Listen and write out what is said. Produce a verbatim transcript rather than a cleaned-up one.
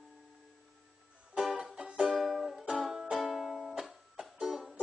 (no speech)